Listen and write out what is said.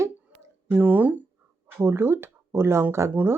নুন, হলুদ ও লঙ্কা গুঁড়ো।